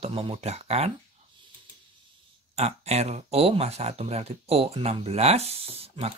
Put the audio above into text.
Untuk memudahkan, ARO massa atom relatif O16, maka